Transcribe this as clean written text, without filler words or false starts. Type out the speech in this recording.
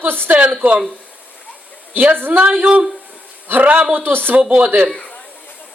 Костенко. Я знаю грамоту свободи.